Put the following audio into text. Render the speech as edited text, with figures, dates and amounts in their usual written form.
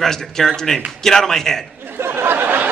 Character name. Get out of my head.